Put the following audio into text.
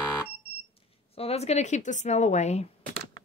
So that's going to keep the smell away.